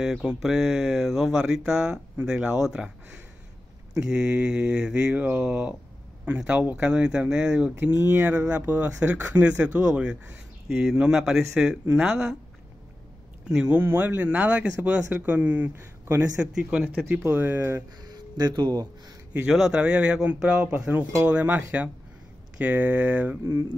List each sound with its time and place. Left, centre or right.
0.0 s speech: centre
4.1 s speech: centre
7.8 s speech: right; by 12.4 s centre
13.7 s speech: right
15.7 s speech: right
16.5 s speech: centre
17.2 s speech: right
18.0 s a sound: right
19.5 s speech: centre
20.7 s speech: right